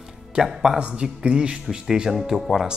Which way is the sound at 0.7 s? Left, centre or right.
Right.